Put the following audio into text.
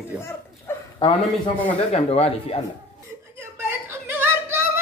Awa non min sonko ngo nder gam ɗo waali fi Allah.